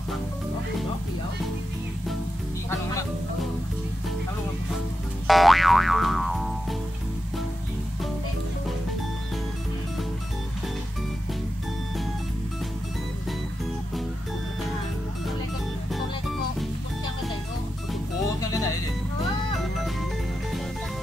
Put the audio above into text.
Khăn không ạ? Khăn luôn. Ồ, cái lên này gì?